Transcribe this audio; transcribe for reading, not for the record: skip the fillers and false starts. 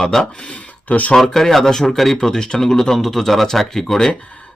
আলাদা। তো সরকারি আধা সরকারি প্রতিষ্ঠানগুলোতে অন্তত যারা চাকরি করে